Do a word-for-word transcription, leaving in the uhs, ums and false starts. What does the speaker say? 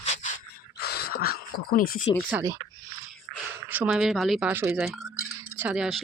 কখন এসেছি আমি ছাদে, সময় বেশ ভালোই পাস হয়ে যায় ছাদে আসলে।